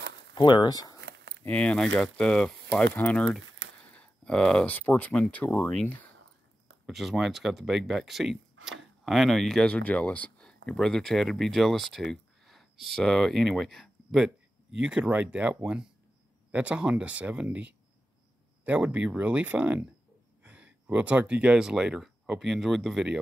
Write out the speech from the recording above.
Polaris, and I got the 500 Sportsman Touring, which is why it's got the big back seat. I know you guys are jealous. Your brother Chad would be jealous too. So anyway, but you could ride that one. That's a Honda 70. That would be really fun. We'll talk to you guys later. Hope you enjoyed the video.